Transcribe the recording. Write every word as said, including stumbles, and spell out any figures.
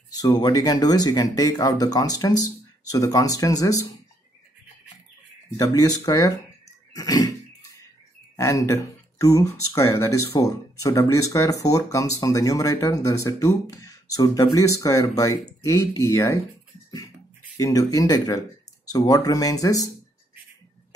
So what you can do is you can take out the constants. So the constants is W square and two square, that is four. So W square four comes from the numerator, there is a two. So W square by eight E I into integral. So what remains is